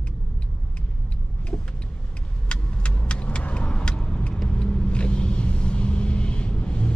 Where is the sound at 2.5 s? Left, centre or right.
Left.